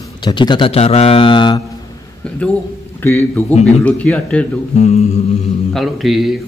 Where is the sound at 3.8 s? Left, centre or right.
Centre.